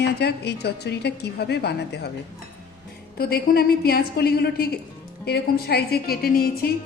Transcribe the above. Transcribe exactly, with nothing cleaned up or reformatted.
নেওয়া যাক এই চচ্চড়িটা কিভাবে বানাতে হবে। তো দেখুন, আমি পেঁয়াজ কলিগুলো ঠিক এরকম সাইজে কেটে নিয়েছি।